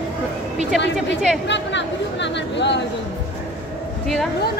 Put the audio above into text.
पीछे पीछे पीछे। जी।